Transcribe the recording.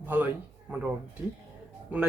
ভালোই মোটামুটি।